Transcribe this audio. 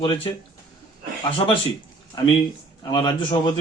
করেছে। পাশাপাশি আমি আমার রাজ্য সভাপতি।